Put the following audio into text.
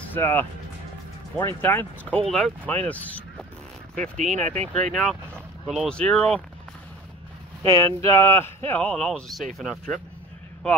Morning time, it's cold out, minus 15 I think right now, below zero. And yeah, all in all, it was a safe enough trip. Well,